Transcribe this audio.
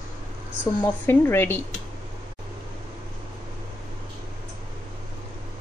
So muffin ready.